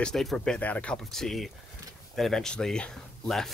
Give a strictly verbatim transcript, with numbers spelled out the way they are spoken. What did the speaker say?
They stayed for a bit, they had a cup of tea, then eventually left.